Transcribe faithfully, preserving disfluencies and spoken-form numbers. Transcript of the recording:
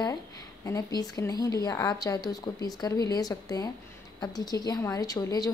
है, मैंने पीस के नहीं लिया, आप चाहे तो उसको पीस कर भी ले सकते हैं। अब देखिए कि हमारे छोले जो।